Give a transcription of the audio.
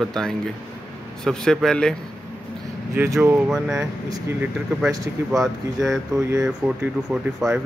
बताएंगे। सबसे पहले ये जो ओवन है इसकी लीटर कैपेसिटी की बात की जाए तो ये 40 टू 45।